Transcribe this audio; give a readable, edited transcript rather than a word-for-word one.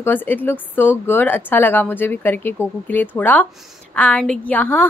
Because it looks so good. अच्छा लगा मुझे भी करके कोको के लिए थोड़ा। एंड यहाँ।